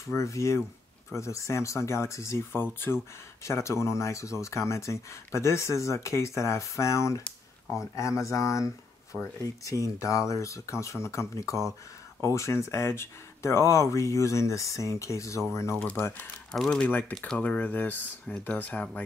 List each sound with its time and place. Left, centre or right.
0.0 s speech: left
16.5 s speech: centre
16.8 s speech: centre